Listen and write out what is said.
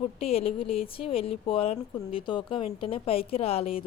పుట్టి ఎలుగు లేచి వెళ్ళిపోవాలనుకుంది. తోక వెంటనే పైకి రాలేదు.